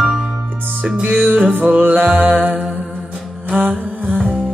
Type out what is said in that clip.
It's a beautiful life.